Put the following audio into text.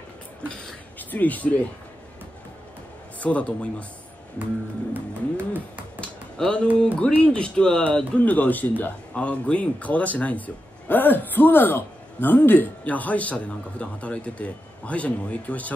失礼失礼。そうだと思います。グリーンって人はどんな顔してんだ？あ、グリーン顔出してないんですよ。え、そうなの？なんで？いや、歯医者でなんか普段働いてて、歯医者にも影響しちゃう。